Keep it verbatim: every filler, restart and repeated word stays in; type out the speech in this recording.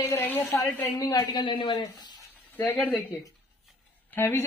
रहेंगे सारे trending article लेने वाले। जैकेट देखिए, हैवी।